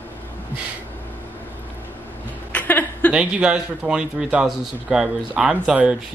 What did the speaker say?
Thank you guys for 23,000 subscribers. I'm tired.